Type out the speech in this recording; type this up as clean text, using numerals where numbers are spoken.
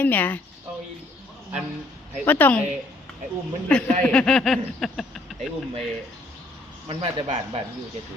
แหม เอาอีอันไอ้ บ่ต้อง ไอ้อุ้มมันอยู่ใกล้ ไอ้อุ้มไอ้มันมาแต่บ้านบ้านอยู่เจตุ